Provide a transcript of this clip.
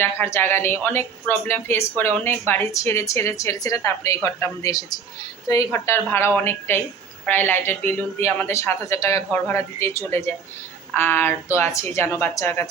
রাখার জায়গা নেই, অনেক প্রবলেম ফেস করে অনেক বাড়ি ছেড়ে ছেড়ে ছেড়ে ছেড়ে তারপরে এই ঘরটার মধ্যে এসেছি। তো এই ঘরটার ভাড়া অনেকটাই, প্রায় লাইটের বিল দিয়ে আমাদের 7,000 টাকা ঘর ভাড়া দিতেই চলে যায়। আর তো আছেই জানো বাচ্চা কাচ্চা।